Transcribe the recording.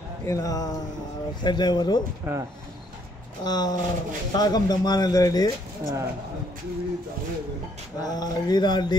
ఈయన side driver సాగం Brahmananda Reddy, Veerareddy.